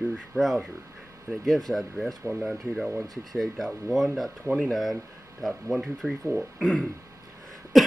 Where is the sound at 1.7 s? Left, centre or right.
Centre.